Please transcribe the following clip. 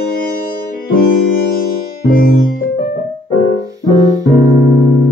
(no speech)